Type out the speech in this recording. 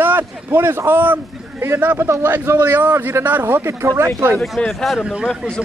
Not put his arm, he did not put the legs over the arms. He did not hook it correctly. I think Havok may have had him. The ref was the